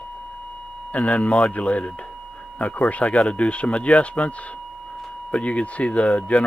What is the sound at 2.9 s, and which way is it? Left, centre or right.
Speech, left.